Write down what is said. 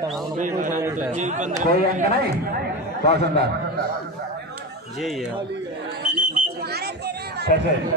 कोई अंक नहीं, बहुत सुंदर। जी है। फिर से।